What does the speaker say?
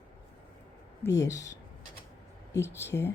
1, 2.